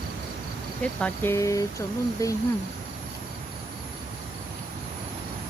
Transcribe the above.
Peb tod ces tsaus ntuj nti.